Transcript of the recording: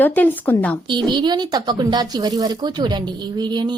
తెలుసుకుందాం. ఈ వీడియోని తప్పకుండా చివరి వరకు చూడండి. ఈ వీడియోని